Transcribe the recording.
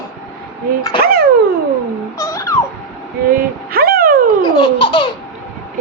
এই হ্যালো, এই হ্যালো।